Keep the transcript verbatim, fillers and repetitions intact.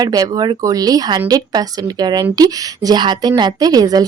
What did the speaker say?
ব্যবহার করলেই hundred percent guarantee যে হাতে নাতে রেজাল্ট।